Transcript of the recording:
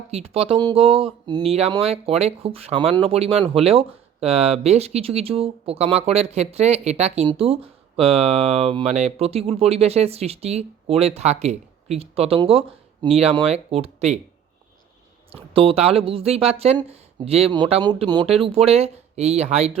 কীটপতঙ্গ নিরাময় করে খুব সামান্য পরিমাণ হলেও বেশ কিছু কিছু পোকামাকড়ের ক্ষেত্রে এটা কিন্তু মানে প্রতিকূল পরিবেশের সৃষ্টি করে থাকে কীটপতঙ্গ নিরাময় করতে। তো তাহলে বুঝতেই পারছেন যে মোটামুটি মোটের উপরে এই।